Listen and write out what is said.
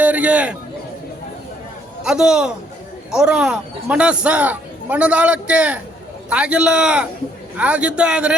ಅದು ಅವರ ಮನದಾಳಕ್ಕೆ ಆಗಿಲ್ಲ. ಆಗಿದ್ದಾದರೆ.